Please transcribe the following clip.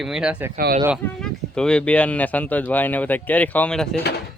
મીઠા છે ખાવા. જો ધોવી બેન ને સંતોષભાઈ ને બધા કેરી ખાવા મીઠા છે.